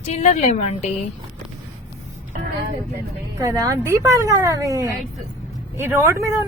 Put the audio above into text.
చిల్లర లేవంటీ కదా, దీపాలు కాదు అవి. ఈ రోడ్ మీద.